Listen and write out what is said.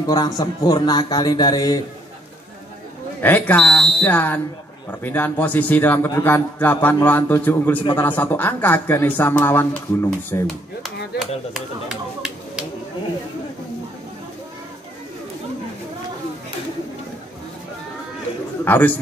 Kurang sempurna kali dari Eka dan perpindahan posisi dalam kedudukan 8 melawan 7, unggul sementara satu angka Ganesha melawan Gunung Sewu. Harus.